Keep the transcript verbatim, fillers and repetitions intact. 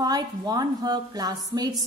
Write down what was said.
Quite won her classmates.